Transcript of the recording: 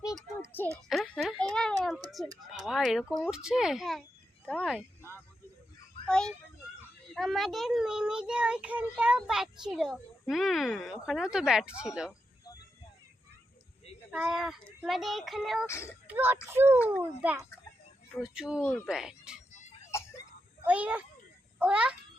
উঠছে। হ্যাঁ হ্যাঁ। এরকম উঠছে। বাবা, এরকম উঠছে? হ্যাঁ। তাই? ওই আমাদের মিমিদের ওইখানটাও ব্যাট ছিল। ওখানেও তো ব্যাট ছিল। আর আমাদের এখানেও প্রচুর ব্যাট। প্রচুর ব্যাট। ওই ওরা।